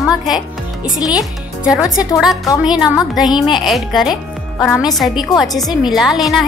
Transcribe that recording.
नमक है, इसलिए ज़रूरत से थोड़ा कम ही नमक दही में ऐड करें और हमें सभी को अच्छे से मिला लेना है।